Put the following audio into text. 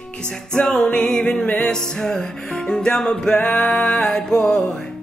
'Cause I don't even miss her, and I'm a bad boy.